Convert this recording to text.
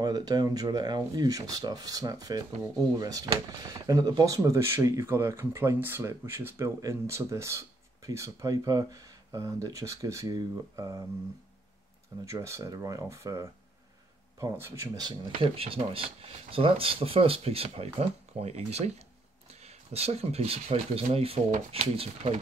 File it down, drill it out, usual stuff, snap fit, all the rest of it. And at the bottom of this sheet you've got a complaint slip which is built into this piece of paper, and it just gives you an address there to write off parts which are missing in the kit, which is nice. So that's the first piece of paper, quite easy. The second piece of paper is an A4 sheet of paper.